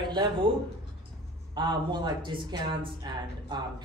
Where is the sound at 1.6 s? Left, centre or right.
Centre.